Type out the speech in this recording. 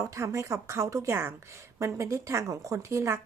ทำให้กับเขาทุกอย่าง มันเป็นทิศทางของคนที่รัก